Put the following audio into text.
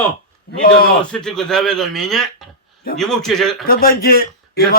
Nie donosy, tylko zawiadomienie. Nie mówcie, że To będzie.